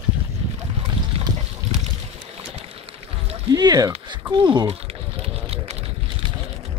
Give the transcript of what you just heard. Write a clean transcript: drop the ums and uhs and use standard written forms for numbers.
Yeah, cool.